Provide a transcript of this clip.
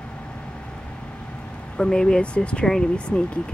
Or maybe it's just trying to be sneaky.